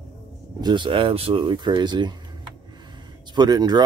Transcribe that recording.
Just absolutely crazy. Let's put it in drive.